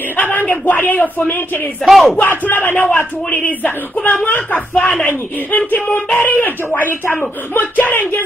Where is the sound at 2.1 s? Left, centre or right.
Left.